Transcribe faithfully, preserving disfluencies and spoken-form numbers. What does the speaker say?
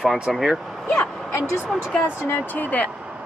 Find some here? Yeah, and just want you guys to know too that